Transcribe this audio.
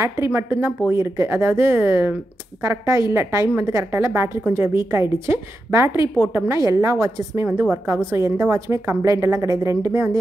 Battery மட்டும்தான் போயிருக்கு. அதாவது கரெக்டாக இல்லை, டைம் வந்து கரெக்டாக இல்லை, பேட்ரி கொஞ்சம் வீக் ஆகிடுச்சு. பேட்ரி போட்டோம்னா எல்லா வாட்சஸுமே வந்து ஒர்க் ஆகும். ஸோ எந்த வாட்சுமே கம்ப்ளைண்ட் எல்லாம் கிடையாது. ரெண்டுமே வந்து.